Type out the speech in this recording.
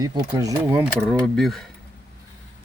І покажу вам пробіг.